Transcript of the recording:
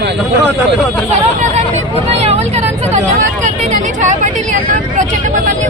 सर्वप्रथम मी पूर्ण यावलकरांचा धन्यवाद करते, त्यांनी छाया पाटील यांना प्रचंड मतांनी.